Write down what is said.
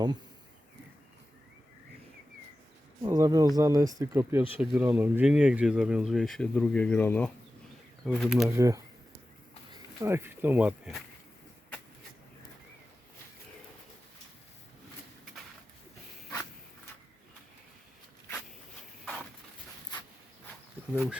No, zawiązane jest tylko pierwsze grono. Gdzieniegdzie zawiązuje się drugie grono. W każdym razie, ale kwitną ładnie. Będę